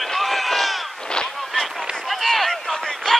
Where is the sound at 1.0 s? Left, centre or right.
Left.